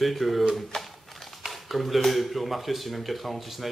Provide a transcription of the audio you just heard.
Que, comme vous l'avez pu remarquer, c'est une M4A anti-snipe.